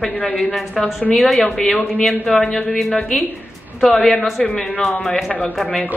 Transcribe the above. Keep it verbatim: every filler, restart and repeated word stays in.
Española viviendo en Estados Unidos y aunque llevo quinientos años viviendo aquí, todavía no, soy, no me había sacado el carnet.